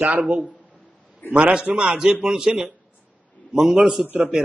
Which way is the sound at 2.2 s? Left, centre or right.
Centre.